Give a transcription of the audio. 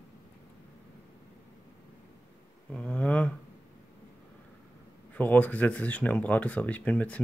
Ja. Vorausgesetzt, es ist eine Umbratus, aber ich bin mir ziemlich